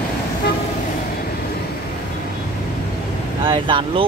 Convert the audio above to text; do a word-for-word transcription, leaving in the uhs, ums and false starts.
Đây, dàn lốp.